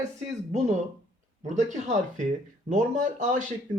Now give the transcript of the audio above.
Siz bunu, buradaki harfi normal A şeklinde